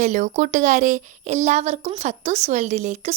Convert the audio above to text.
Hello കൂട്ടുകാരെ, എല്ലാവർക്കും ഫത്തൂസ് വേൾഡിലേക്ക്.